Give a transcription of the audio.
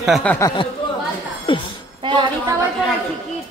Pero ahorita voy por el chiquito.